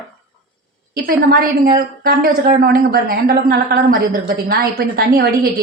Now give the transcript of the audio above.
இப்போ இந்த மாதிரி நீங்கள் கரண்டி வச்சு கழுவினோடனே பாருங்கள் எந்த அளவுக்கு நல்லா கலர் மாதிரி வந்துருக்கு பார்த்தீங்களா. இப்போ இந்த தண்ணியை வடிகட்டி.